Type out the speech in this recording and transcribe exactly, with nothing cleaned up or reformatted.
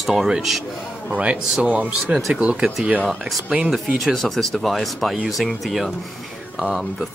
Storage. Alright, so I'm just gonna take a look at the, uh, explain the features of this device by using the, uh, um, the